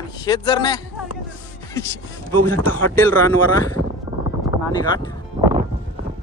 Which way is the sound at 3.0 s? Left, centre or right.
Centre.